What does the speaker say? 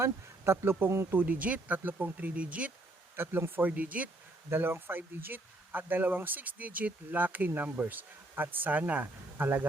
Tatlo pong 2 digit, tatlo pong 3 digit, tatlong 4 digit, dalawang 5 digit, at dalawang 6 digit lucky numbers. At sana alaga.